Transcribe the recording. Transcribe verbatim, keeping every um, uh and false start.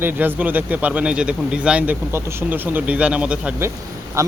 এই ড্রেসগুলো দেখতে পারবেন। এই যে দেখুন ডিজাইন দেখুন, কত সুন্দর সুন্দর ডিজাইনের মধ্যে থাকবে। আমি।